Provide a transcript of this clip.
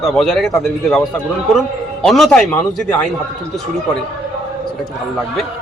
বজায় রেখে তাদের বিরুদ্ধে ব্যবস্থা গ্রহণ করুন। অন্যথায় মানুষ যদি আইন হাতে তুলতে শুরু করে সেটা কি ভালো লাগবে?